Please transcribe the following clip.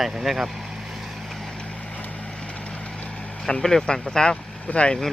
กันนะครับ คันไปเลยฟังภาษาผู้ไทย